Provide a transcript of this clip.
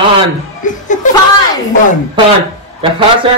Fun. Fun. Fun. The person.